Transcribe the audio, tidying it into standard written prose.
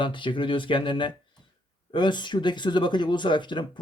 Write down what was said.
Teşekkür ediyoruz kendilerine. Ön şuradaki söze bakacak olursak arkadaşlarım.